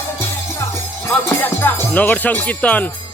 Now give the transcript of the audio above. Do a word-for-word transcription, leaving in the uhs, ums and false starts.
নগর সংকীর্তন।